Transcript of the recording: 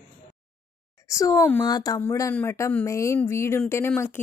So మా తమ్ముడు అనమాట మెయిన్, వీడుంటేనే మాకు.